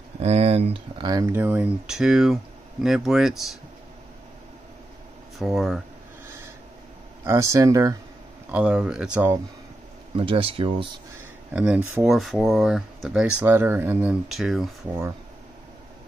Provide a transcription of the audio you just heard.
And I'm doing 2 nibwits for a sender, although it's all majuscules, and then 4 for the base letter, and then 2 for